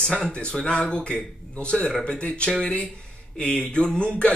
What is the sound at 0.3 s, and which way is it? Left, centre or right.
A man's voice, left.